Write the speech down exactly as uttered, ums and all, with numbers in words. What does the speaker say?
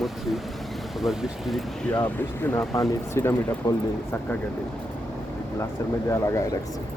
মুছছি। আবার বৃষ্টি, বৃষ্টি না, পানি ছিটামিটা পড়লে চাক্কা গেলে গ্লাসের মধ্যে লাগায় রাখছি।